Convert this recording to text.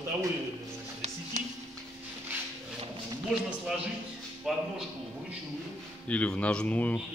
Бортовой сети можно сложить подножку вручную. Или в ножную.